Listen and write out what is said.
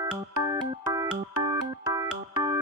(no speech)